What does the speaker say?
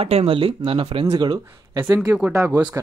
ಆ ಟೈಮಲ್ಲಿ ನನ್ನ ಫ್ರೆಂಡ್ಸ್ಗಳು SNQ ಕೋಟಾಗೋಸ್ಕರ.